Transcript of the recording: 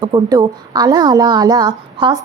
చెప్పుకుంటూ అలా అలా అలా.